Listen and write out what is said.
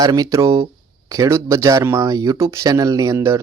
મિત્રો, ખેડૂત બજારમાં યુટ્યુબ ચેનલની અંદર.